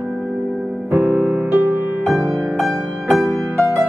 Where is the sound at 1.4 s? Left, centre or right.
Right.